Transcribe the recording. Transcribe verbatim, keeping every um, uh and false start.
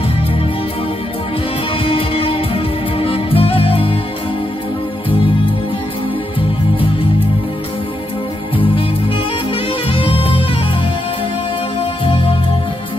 (no speech)